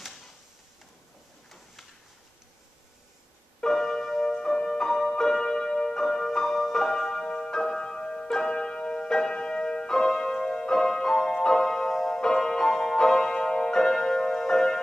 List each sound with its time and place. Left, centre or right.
3.7 s music: centre
4.4 s music: centre